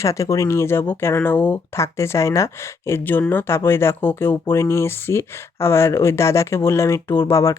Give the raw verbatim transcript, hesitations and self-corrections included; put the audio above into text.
সাথে করে নিয়ে যাব, কেননা ও থাকতে চায় না এর জন্য। তারপরে দেখো ওকে উপরে নিয়ে এসেছি। আবার ওই দাদাকে বললাম একটু ওর বাবার।